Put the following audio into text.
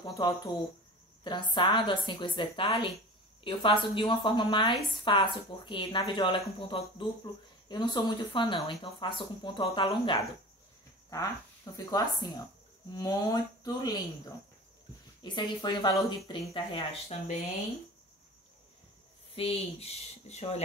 Ponto alto trançado, assim, com esse detalhe, eu faço de uma forma mais fácil, porque na videoaula é com ponto alto duplo, eu não sou muito fã não, então faço com ponto alto alongado, tá? Então ficou assim, ó, muito lindo. Esse aqui foi no valor de R$ 30 também. Fiz, deixa eu olhar.